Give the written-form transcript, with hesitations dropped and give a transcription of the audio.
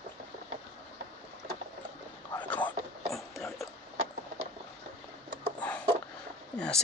Alright, come on. There we go. Yeah,